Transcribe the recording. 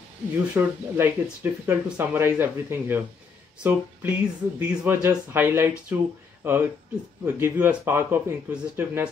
You should, like, it's difficult to summarize everything here. So please, these were just highlights to give you a spark of inquisitiveness.